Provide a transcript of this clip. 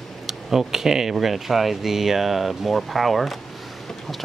Okay, we're going to try the more power. I'll start.